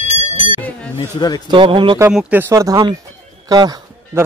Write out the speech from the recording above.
Natural. तो अब हम लोग का मुक्तेश्वर धाम का।